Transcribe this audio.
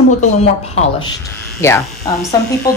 Look a little more polished. Yeah. Some people